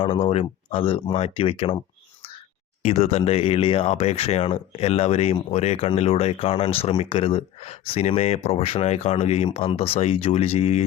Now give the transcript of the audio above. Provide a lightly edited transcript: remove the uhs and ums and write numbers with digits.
കാണുന്നവരും അത് മാറ്റിവെക്കണം. ഇത് തന്റെ എളിയ അപേക്ഷയാണ്. എല്ലാവരെയും ഒരേ കണ്ണിലൂടെ കാണാൻ ശ്രമിക്കരുത്. സിനിമയെ പ്രൊഫഷനായി കാണുകയും അന്തസ്സായി ജോലി ചെയ്യുകയും.